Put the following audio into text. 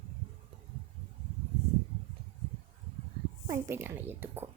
มันเป็นอะไรอะทุกคน